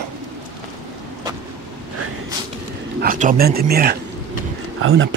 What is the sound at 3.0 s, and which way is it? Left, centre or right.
Speech, right.